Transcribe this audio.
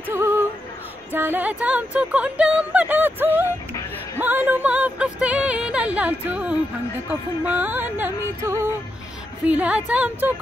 Jaalatamtu kondaan badhaatu, maalumaaf dhuftee lallaaltu, hanga qofummaa namitu filatamtu.